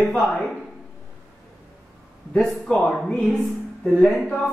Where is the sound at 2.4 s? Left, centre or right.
Centre.